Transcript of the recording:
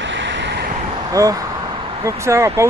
Jo, Kokisava.